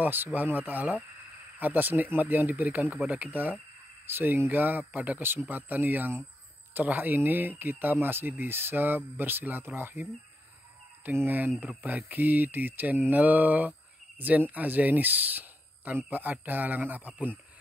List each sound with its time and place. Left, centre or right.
0.0 s speech: right
11.1 s speech: right